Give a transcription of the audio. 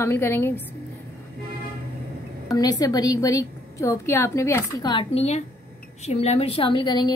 शामिल करेंगे। हमने इसे बारीक बारीक चॉप किया, आपने भी ऐसी काटनी है। शिमला मिर्च शामिल करेंगे।